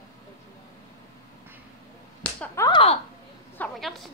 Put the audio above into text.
So, ah! Something got.